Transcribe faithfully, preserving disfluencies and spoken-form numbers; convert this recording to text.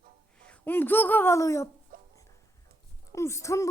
Oğlum çok havalı yap. Oğlum Stumble.